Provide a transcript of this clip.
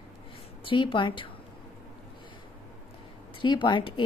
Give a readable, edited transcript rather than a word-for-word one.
3.